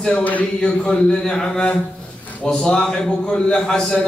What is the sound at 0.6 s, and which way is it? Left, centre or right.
Speech, centre.